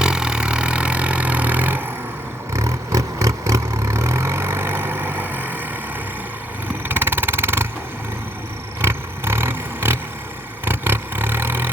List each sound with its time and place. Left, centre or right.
0.0 s vehicle: centre; by 1.8 s right
2.5 s vehicle: right
6.8 s vehicle: right
8.8 s vehicle: right